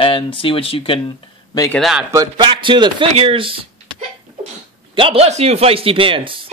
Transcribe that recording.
And see what you can make of that. But back to the figures. God bless you, Feisty Pants.